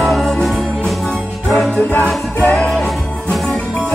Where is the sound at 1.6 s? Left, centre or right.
Left.